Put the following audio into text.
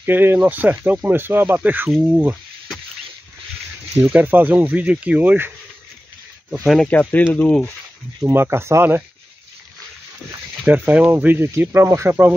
Porque nosso sertão começou a bater chuva. E eu quero fazer um vídeo aqui hoje. Tô fazendo aqui a trilha do Macaçá, né? Quero fazer um vídeo aqui para mostrar para